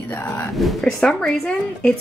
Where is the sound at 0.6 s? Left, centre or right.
Centre.